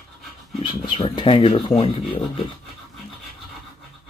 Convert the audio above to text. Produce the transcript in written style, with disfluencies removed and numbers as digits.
Using this rectangular coin could be a little bit.